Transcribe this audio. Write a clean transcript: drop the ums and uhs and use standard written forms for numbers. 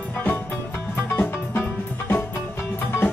(no speech)